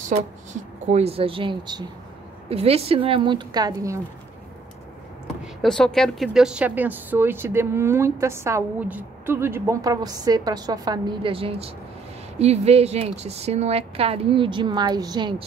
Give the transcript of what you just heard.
Só que coisa, gente. Vê se não é muito carinho. Eu só quero que Deus te abençoe, te dê muita saúde, tudo de bom pra você, pra sua família, gente. E vê, gente, se não é carinho demais, gente.